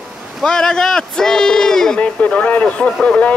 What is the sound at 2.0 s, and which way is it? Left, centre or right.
Speech, left.